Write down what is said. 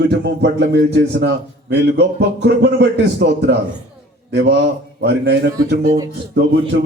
కుటుంబం పట్ల మీరు చేసిన మేలు గొప్ప కృపను బట్టి స్తోత్రాలు. దేవా, వారి నాయన కుటుంబం తోబుట్టు.